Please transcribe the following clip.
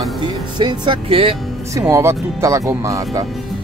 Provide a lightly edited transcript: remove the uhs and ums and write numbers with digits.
Senza che si muova tutta la gommata.